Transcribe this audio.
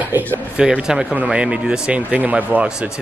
I feel like every time I come to Miami, I do the same thing in my vlog. So